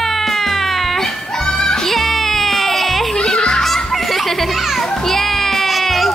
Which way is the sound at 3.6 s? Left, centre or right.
Centre.